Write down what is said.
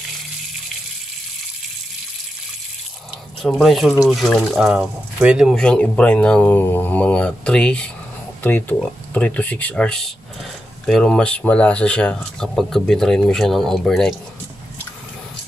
Sa brine solution, pwede mo siyang i-brine ng mga 3 to 6 hours. Pero mas malasa siya kapag binrine mo siya ng overnight.